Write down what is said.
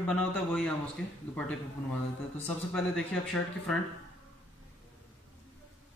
बना होता है वही हम उसके दुपट्टे पे बनवा देते हैं। तो सबसे पहले देखिए आप शर्ट की फ्रंट।